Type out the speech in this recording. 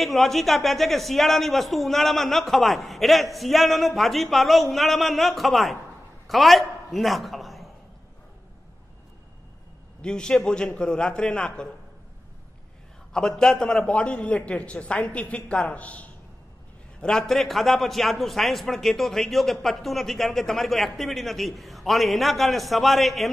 એક લોજિક આપ્યા છે કે શિયાળાની વસ્તુ ઉનાળામાં ન ખવાય, એટલે શિયાળાનો ભાજી પાલો ઉનાળામાં ન ખવાય. ખવાય? ના ખવાય. દિવસે ભોજન કરો, રાત્રે ના કરો. આ બધા તમારા બોડી રિલેટેડ છે, સાયન્ટિફિક કારણ. રાત્રે ખાધા પછી આજનું સાયન્સ પણ કહેતો થઈ ગયો કે પચતું નથી, કારણ કે તમારી કોઈ એક્ટિવિટી નથી, અને એના કારણે સવારે એમ.